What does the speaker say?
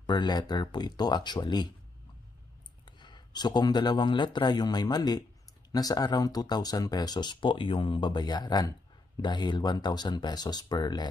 Per letter po ito actually. So kung dalawang letra yung may mali, nasa around 2,000 pesos po yung babayaran dahil 1,000 pesos per letter.